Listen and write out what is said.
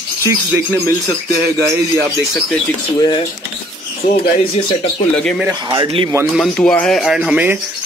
Chicks देखने मिल सकते हैं गाइज। ये आप देख सकते हैं चिक्स हुए हैं। सो गाइज ये सेटअप को लगे मेरे हार्डली 1 मंथ हुआ है एंड हमें